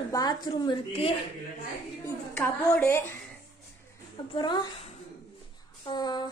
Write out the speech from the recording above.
Bathroom இருக்கு. இது cupboard. அப்புறம்.